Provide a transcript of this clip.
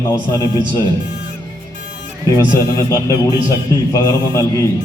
അവസാനിപ്പിച്ച് ഭീമസേനന് തന്റെ കൂടി ശക്തി പകർന്നു നൽകി.